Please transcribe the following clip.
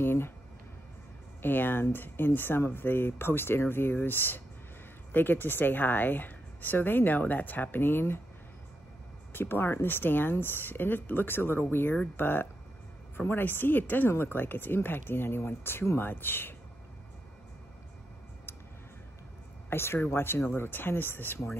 And in some of the post interviews, they get to say hi. So they know that's happening. People aren't in the stands, and it looks a little weird, but from what I see, it doesn't look like it's impacting anyone too much. I started watching a little tennis this morning.